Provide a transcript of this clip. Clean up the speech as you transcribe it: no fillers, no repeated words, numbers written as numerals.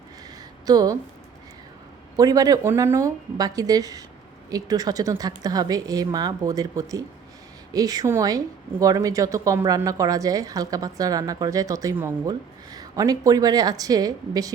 তো পরিবারের অন্যান্য বাকিদের একটু সচেতন থাকতে হবে এই মা বউদের প্রতি। এই সময় গরমে যত কম রান্না করা যায়, হালকা পাতলা রান্না করা যায়, ততই মঙ্গল। অনেক পরিবারে আছে বেশি।